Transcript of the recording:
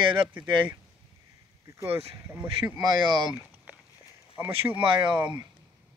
Up today because I'm gonna shoot my.